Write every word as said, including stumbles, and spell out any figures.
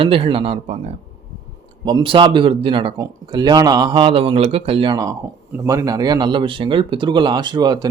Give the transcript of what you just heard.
குழந்தைகள் நல்லா இருப்பாங்க, வம்சாபிவிருத்தி நடக்கும், கல்யாணம் ஆகாதவங்களுக்கு கல்யாணம் ஆகும். இந்த மாதிரி நிறையா நல்ல விஷயங்கள் பித்ருக்கள் ஆசீர்வாதத்தின்.